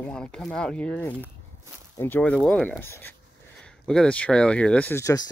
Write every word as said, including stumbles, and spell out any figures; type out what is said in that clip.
Want to come out here and enjoy the wilderness. Look at this trail here. This is just